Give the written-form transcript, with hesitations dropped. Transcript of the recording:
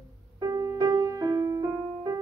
(no speech)